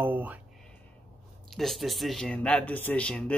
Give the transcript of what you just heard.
This decision, that decision,